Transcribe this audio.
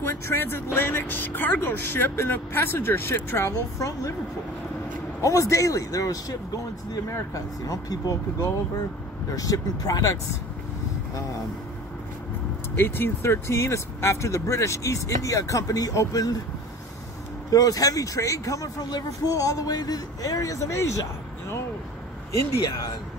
Transatlantic cargo ship and a passenger ship travel from Liverpool. Almost daily, there was ships going to the Americas. You know, people could go over, they were shipping products. 1813, after the British East India Company opened, there was heavy trade coming from Liverpool all the way to the areas of Asia, you know, India and